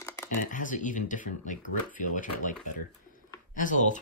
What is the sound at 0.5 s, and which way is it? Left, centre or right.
Speech, left.